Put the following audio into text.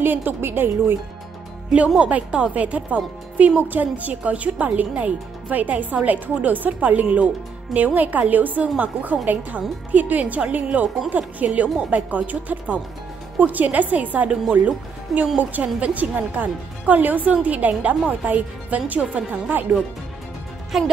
Liên tục bị đẩy lùi. Liễu Mộ Bạch tỏ vẻ thất vọng, vì Mục Trần chỉ có chút bản lĩnh này, vậy tại sao lại thu được suất vào linh lộ? Nếu ngay cả Liễu Dương mà cũng không đánh thắng thì tuyển chọn linh lộ cũng thật khiến Liễu Mộ Bạch có chút thất vọng. Cuộc chiến đã xảy ra được một lúc, nhưng Mục Trần vẫn chỉ ngăn cản, còn Liễu Dương thì đánh đã mỏi tay, vẫn chưa phân thắng bại được. Hành